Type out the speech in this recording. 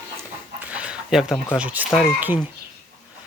Як там кажуть, старий кінь.